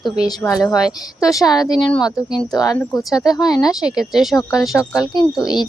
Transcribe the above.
বেশ ভালো হয়। তো সারাদিনের মতো কিন্তু আর গোছাতে হয় না, সেক্ষেত্রে সকাল সকাল কিন্তু এই।